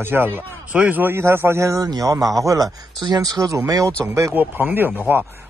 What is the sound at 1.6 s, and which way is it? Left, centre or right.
Speech, right.